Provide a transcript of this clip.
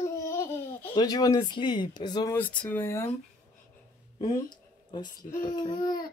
Don't you want to sleep? It's almost 2 a.m. Hmm? Go sleep, okay?